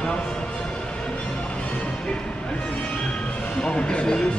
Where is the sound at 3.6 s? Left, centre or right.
Left.